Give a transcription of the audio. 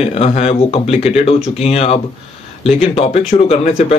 हैं वो कॉम्प्लिकेटेड हो चुकी हैं अब। लेकिन टॉपिक शुरू करने से पहले।